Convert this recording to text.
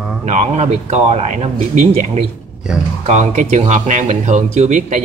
Nõn nó bị co lại, nó bị biến dạng đi. Còn cái trường hợp nang bình thường chưa biết, tại.